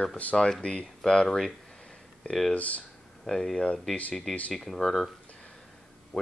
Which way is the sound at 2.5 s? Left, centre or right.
Left.